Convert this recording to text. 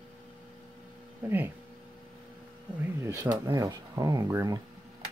Look at him. Well, he's just something else. Hold on, Gremlin.